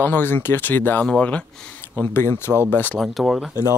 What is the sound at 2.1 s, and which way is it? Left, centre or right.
Speech, left.